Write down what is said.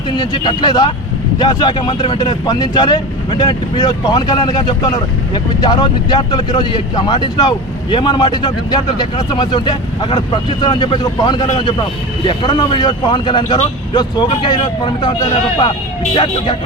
నుంచి కట్టలేదా? విద్యాశాఖ మంత్రి వెంటనే స్పందించాలి. వెంటనే ఈరోజు పవన్ కళ్యాణ్ గారు చెప్తున్నారు, ఆ రోజు విద్యార్థులకు ఈరోజు మాటిచ్చినావు, ఏమని మాటిచ్చినావు? విద్యార్థులకు ఎక్కడ సమస్య ఉంటే అక్కడ ప్రశ్నిస్తారని చెప్పేసి పవన్ కళ్యాణ్ గారు చెప్తున్నావు. ఇది ఎక్కడున్నావు ఈరోజు పవన్ కళ్యాణ్ గారు? ఈరోజు సోకులకే ఈరోజు పరిమితం అవుతాయి తప్ప విద్యార్థులకు ఎక్కడ